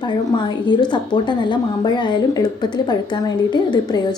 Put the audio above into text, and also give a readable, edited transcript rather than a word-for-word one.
പഴം ഈ ഒരു സപ്പോട്ട നല്ല മാമ്പഴമായാലും എളുപ്പത്തിൽ പഴുക്കാൻ വേണ്ടിയിട്ട് ഇത്.